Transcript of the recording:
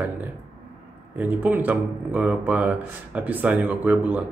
Я не помню там по описанию, какое было.